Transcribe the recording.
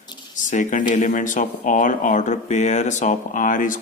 Second, elements of all order pairs of R is.